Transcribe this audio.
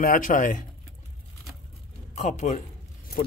I try couple put.